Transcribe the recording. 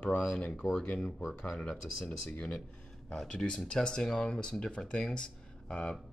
Brian and Gorgon were kind enough to send us a unit to do some testing on with some different things.